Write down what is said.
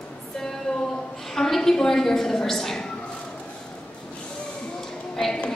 So, how many people are here for the first time? All right, can we